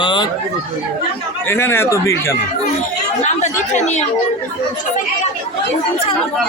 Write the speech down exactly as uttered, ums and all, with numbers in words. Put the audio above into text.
এখানে এত ভিড় কেন? নামটা দেখে নিয়ে।